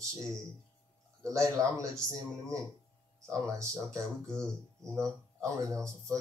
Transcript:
Shit. The lady like, I'm gonna let you see him in a minute. So I'm like, shit, okay, we good. You know? I'm really on some fuck.